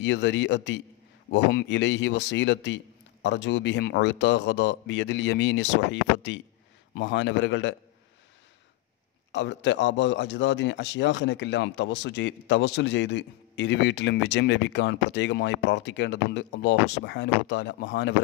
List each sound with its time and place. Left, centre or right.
0.0 s a man's voice: left
9.3 s a man's voice: left